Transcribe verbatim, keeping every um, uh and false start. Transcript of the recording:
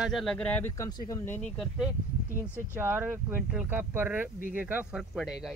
अंदाजा लग रहा है अभी कम से कम नहीं नहीं करते तीन से चार क्विंटल का पर बीघे का फर्क पड़ेगा।